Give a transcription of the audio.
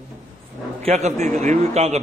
क्या करती है रिव्यू, कहाँ करती?